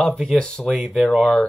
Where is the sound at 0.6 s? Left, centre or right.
Centre.